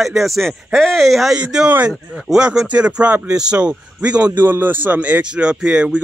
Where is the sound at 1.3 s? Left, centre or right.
Centre.